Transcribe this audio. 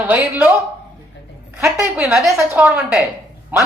వైర్లు కట్ అయిపోయింది. అదే చచ్చిపోవడం అంటే. మన.